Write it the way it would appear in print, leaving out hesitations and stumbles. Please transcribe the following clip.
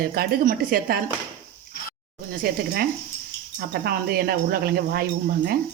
கடுகு மட்டும் சேர்த்தா கொஞ்சம் சேர்த்துக்கிறேன். அப்போ தான் வந்து என்ன உருளைக்கிழங்கு வாய் ஊம்பாங்க.